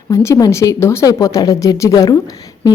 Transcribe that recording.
మంచి మనిషి దోశ అయిపోతాడా జడ్జి గారు? మీ